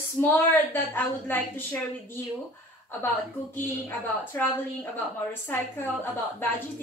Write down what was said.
More that I would like to share with you about cooking, about traveling, about motorcycle, about budgeting.